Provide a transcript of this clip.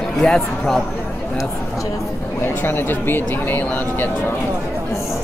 Yeah, that's the problem. That's the problem. They're trying to just be at DNA Lounge, get drunk.